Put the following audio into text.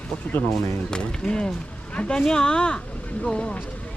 고추도 나오네, 이제. 예. 다다냐 이거.